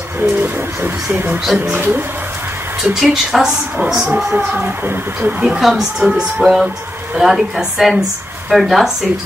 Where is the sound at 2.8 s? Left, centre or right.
Centre.